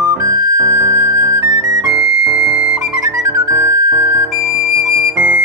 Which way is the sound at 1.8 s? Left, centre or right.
Centre.